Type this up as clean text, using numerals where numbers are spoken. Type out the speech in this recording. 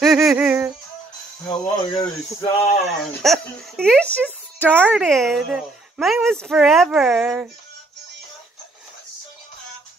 How long are these songs? You just started. Oh. Mine was forever.